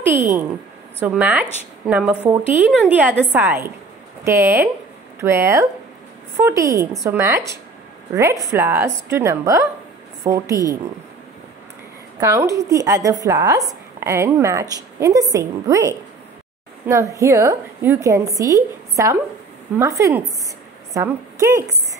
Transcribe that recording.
14. So match number 14 on the other side. 10, 12, 14. So match red flowers to number 14. Count the other flowers and match in the same way. Now here you can see some muffins, some cakes.